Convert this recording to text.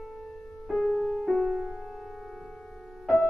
(no speech)